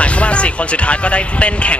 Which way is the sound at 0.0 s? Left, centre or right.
Left.